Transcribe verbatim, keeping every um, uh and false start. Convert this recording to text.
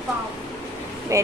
Wow.